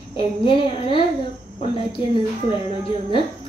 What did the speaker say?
എങ്ങനെയാണ് ഇത് ഉണ്ടാക്കിയത് നിങ്ങൾക്ക് വേണമെങ്കിൽ ഒന്ന്.